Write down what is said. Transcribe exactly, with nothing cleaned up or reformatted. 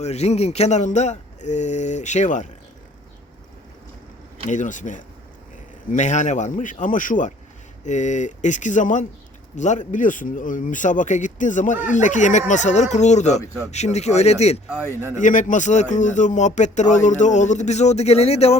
Ringin kenarında e, şey var. Neydi onun ismi? Meyhane varmış ama şu var. E, eski zamanlar biliyorsun, müsabakaya gittiğin zaman illaki yemek masaları kurulurdu. Tabii, tabii, tabii. Aynen, Şimdiki öyle değil. Aynen öyle. Yemek masaları Aynen. kurulurdu, muhabbetler olurdu, Aynen öyle. olurdu. Biz o geleneği devam.